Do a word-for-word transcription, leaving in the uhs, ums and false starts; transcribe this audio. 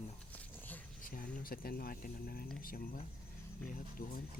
शहाण्णव सत्त्याण्णव अठ्ठ्याण्णव नव्याण्णव शंभर एक दोन.